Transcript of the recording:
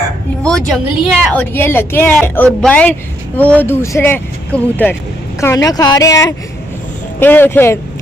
वो जंगली है और ये लगे हैं, और बाहर वो दूसरे कबूतर खाना खा रहे हैं। ये देखें।